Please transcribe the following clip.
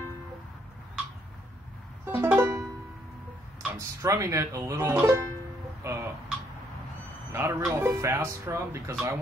I'm strumming it a little, not a real fast strum because I